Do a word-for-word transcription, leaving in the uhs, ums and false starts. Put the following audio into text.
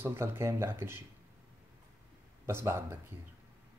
السلطة الكاملة على كل شيء، بس بعد بكير.